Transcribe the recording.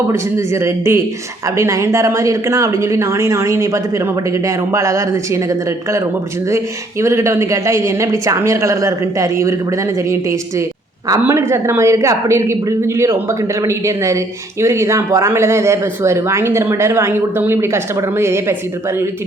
பிடிச்சிருந்துச்சு ரெட்டு. அப்படி நயன்தாரா மாதிரி இருக்குன்னா அப்படின்னு சொல்லி நானே நானே என்னை பார்த்து பெருமைப்பட்டுக்கிட்டேன். ரொம்ப அழகாக இருந்துச்சு. எனக்கு அந்த ரெட் கலர் ரொம்ப பிடிச்சிருந்தது. இவர்கிட்ட வந்து கேட்டால் இது என்ன இப்படி சாமியார் கலரில் இருக்குன்ட்டார். இவருக்கு இப்படி தானே தெரியும் டேஸ்ட்டு. அம்மனுக்கு சத்தின மாதிரி இருக்குது, அப்படி இருக்குது, இப்படி இருக்குன்னு சொல்லி ரொம்ப கிண்டல் பண்ணிக்கிட்டே இருந்தார். இவருக்கு இதான் பொறாமையில தான் எதையா பேசுவார். வாங்கி தர மாட்டார். வாங்கி கொடுத்தவங்களும் இப்படி கஷ்டப்படுற மாதிரி எதையா பேசிக்கிட்டு இருப்பாருன்னு சொல்லி.